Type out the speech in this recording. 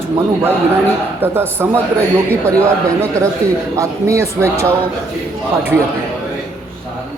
મનુભાઈ ઈરાની તથા સમગ્ર યોગી પરિવાર બહેનો તરફથી આત્મીય શુભેચ્છાઓ પાઠવી હતી.